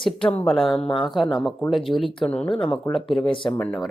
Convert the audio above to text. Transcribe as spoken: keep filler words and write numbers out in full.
சிற்றம்பலமாக நமக்குள்ளே ஜொலிக்கணும்னு நமக்குள்ளே பிரவேசம் பண்ண.